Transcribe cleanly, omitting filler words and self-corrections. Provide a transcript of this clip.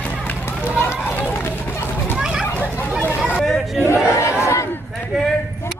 Second.